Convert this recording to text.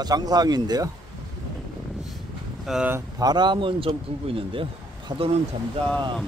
장상인데요. 바람은 좀 불고 있는데요. 파도는 잠잠.